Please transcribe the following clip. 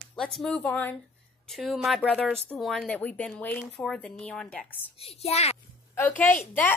Let's move on to my brother's, the one that we've been waiting for, the Neon Dex. Yeah. Okay, that